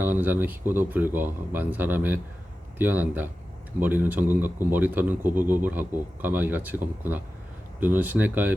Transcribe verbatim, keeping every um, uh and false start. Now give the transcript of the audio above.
사랑하는 자는 희고도 붉어 만사람에 뛰어난다. 머리는 정금 같고 머리털은 고불고불하고 까마귀같이 검구나. 눈은 시냇가의.